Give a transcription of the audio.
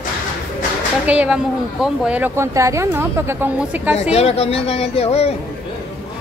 Porque llevamos un combo, de lo contrario no, porque con música así. ¿Y a qué hora comienzan el día jueves?